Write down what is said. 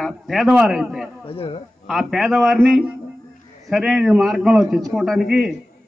పేదవారు అయిపోయారు. ఆ పేదవారిని సరైన మార్గంలో తెచ్చుకోవటానికి.